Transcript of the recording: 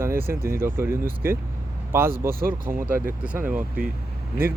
জানিয়েছেন তিনি ডক্টর ইউনূসকে 5 বছর ক্ষমতায় দেখতে চান এবং একটি।